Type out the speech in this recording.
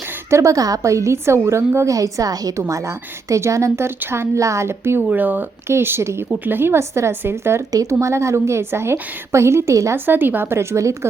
तर बघा, पहिली चौरंग घ्यायचा आहे तुम्हाला, त्याच्यानंतर छान लाल, पिवळं, केशरी कुठलंही वस्त्र असेल तर ते तुम्हाला घालून घ्यायचं आहे. पहिली तेलाचा दिवा प्रज्वलित.